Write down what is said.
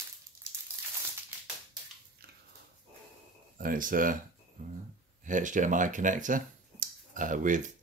And it's a HDMI connector with